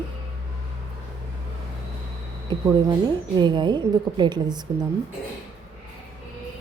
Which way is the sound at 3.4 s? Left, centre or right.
Centre.